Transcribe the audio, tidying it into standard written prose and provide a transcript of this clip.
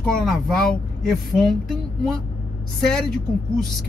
Escola Naval, EFOMM, tem uma série de concursos que